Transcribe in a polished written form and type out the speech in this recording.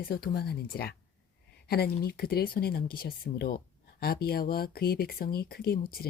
도망하는지라. 하나님이 그들의 손에 넘기셨으므로 아비야와 그의 백성이 크게 무찌르.